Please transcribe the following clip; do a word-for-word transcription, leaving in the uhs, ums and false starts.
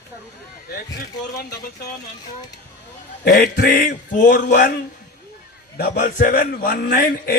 Eight three four one double seven one four. Eight three four one double seven one nine.